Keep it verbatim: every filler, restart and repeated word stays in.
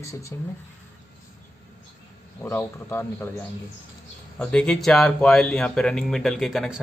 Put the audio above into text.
Switching में और outer तार निकल जाएंगे। अब देखिए चार कॉइल यहाँ पे रनिंग में डल के कनेक्शन।